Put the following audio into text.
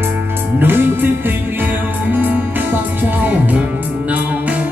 Nuối tiếc tình yêu ta trao hôm nào.